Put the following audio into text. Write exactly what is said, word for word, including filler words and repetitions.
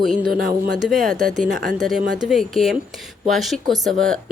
ಇಂದು ನಾವು ಮದುವೆಯಾದ ದಿನ, ಅಂದರೆ ಮದುವೆಗೆ ವಾರ್ಷಿಕೋತ್ಸವ.